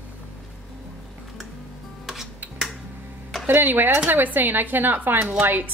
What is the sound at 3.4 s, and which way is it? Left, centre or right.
A woman's voice, right.